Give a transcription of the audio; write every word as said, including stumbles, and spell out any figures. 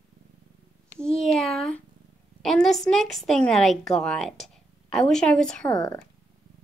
Yeah. And this next thing that I got, I wish I was her.